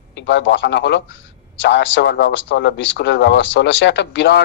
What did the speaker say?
ঠিকভাবে বসানো হলো, চায়ের সেবার ব্যবস্থা হলো, বিস্কুটের ব্যবস্থা হলো, সে একটা বিরাট।